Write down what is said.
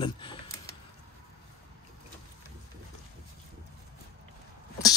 And